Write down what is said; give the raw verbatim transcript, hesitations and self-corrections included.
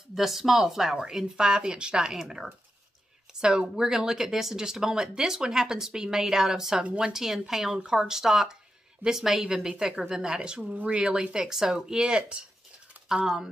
The small flower in five inch diameter. So we're gonna look at this in just a moment. This one happens to be made out of some one ten pound cardstock. This may even be thicker than that. It's really thick. So it, um,